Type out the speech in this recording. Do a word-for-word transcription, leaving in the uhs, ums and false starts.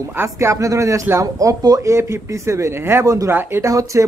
আজকে আপনাদের নিয়ে আসলাম অপো A fifty seven. হ্যাঁ বন্ধুরা, এটা হচ্ছে।